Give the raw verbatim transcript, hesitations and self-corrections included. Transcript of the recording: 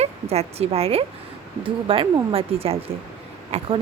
যাচ্ছি বাইরে ধূপ আর মোমবাতি জ্বালতে। এখন।